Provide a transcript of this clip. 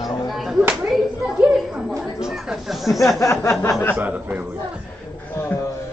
Where did you get it from? Mama's side of the family.